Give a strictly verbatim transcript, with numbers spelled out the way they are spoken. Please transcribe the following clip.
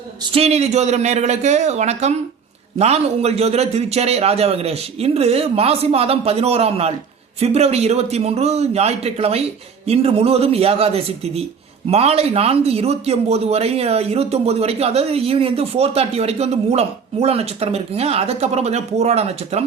ஸ்ரீநிதி ஜோதிடம் நேயர்களுக்கு வணக்கம். நான் உங்கள் ஜோதிடர் திருச்சேறை ராஜா வெங்கடேஷ். இன்று மாசி மாதம் பதினோராம் நாள், பிப்ரவரி இருபத்தி மூன்று ஞாயிற்றுக்கிழமை. இன்று முழுவதும் ஏகாதசி திதி. மாலை நான்கு இருபத்தி ஒம்பது வரை இருபத்தி ஒம்பது வரைக்கும், அதாவது ஈவினிங் வந்து ஃபோர் தேர்ட்டி வரைக்கும் வந்து மூலம் மூல நட்சத்திரம் இருக்குங்க. அதுக்கப்புறம் பார்த்தீங்கன்னா பூராட நட்சத்திரம்.